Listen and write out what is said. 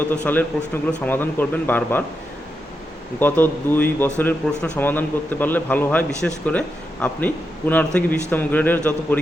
সালের প্রশ্নগুলো সমাধান করবেন বারবার। গত 2 বছরের প্রশ্ন সমাধান করতে পারলে ভালো হয়। বিশেষ করে আপনি 15 থেকে 20তম গ্রেডের যত পরীক্ষা।